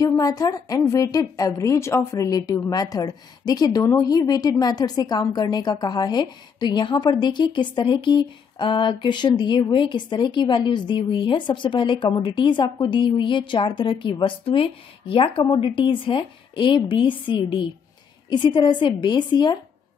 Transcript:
Method and weighted average of relative method. देखिए दोनों he waited method से काम करने का कहा है। तो यहाँ पर देखिए किस तरह की क्वेश्चन दिए हुए हैं, किस तरह की वैल्यूज दी हुई है। सबसे पहले कमोडिटीज आपको दी हुई है, चार तरह की वस्तुएं या कमोडिटीज है A B C D. इसी तरह से बेस ईयर।